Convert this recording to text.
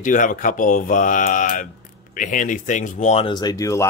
Do have a couple of handy things. One is they do allow